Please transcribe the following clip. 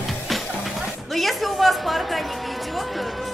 Но если у вас по органике идет, то